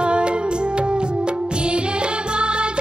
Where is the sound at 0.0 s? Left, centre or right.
Right.